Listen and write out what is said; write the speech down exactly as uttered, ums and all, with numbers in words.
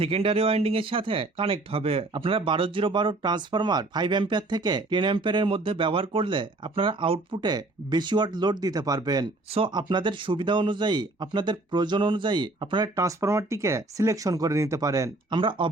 Secondary winding এর সাথে connect হবে। আপনারা বারো জিরো বারো transformer five ampere থেকে টেন অ্যাম্পিয়ারের মধ্যে ব্যবহার করলে আপনারা আউটপুটে বেশি ওয়াট লোড দিতে পারবেন। সো আপনাদের সুবিধা অনুযায়ী, আপনাদের প্রয়োজন অনুযায়ী আপনারা ট্রান্সফরমারটিকে সিলেকশন করে নিতে পারেন। আমরা।